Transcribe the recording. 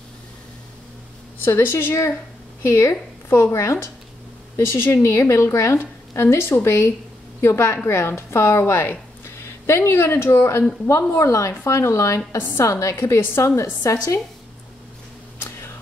So this is your here, foreground, this is your near, middle ground, and this will be your background, far away. Then you're going to draw one more line, final line, a sun. That could be a sun that's setting,